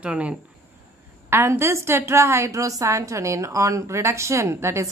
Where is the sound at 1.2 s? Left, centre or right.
Right.